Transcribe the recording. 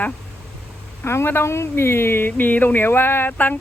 มันก็ต้องมีตรงเนี้ยว่าตั้ง